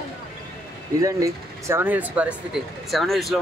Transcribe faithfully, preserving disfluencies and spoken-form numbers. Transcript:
ఇదండి seven hills పరిస్థితి. Seven హిల్స్లో.